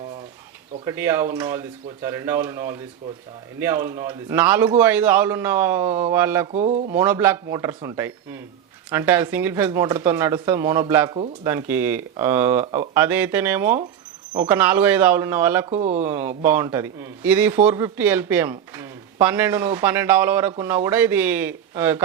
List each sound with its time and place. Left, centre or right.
0.9 s a man's voice: centre
6.5 s speech: right
6.9 s a man's voice: centre
15.7 s speech: right
16.0 s a man's voice: centre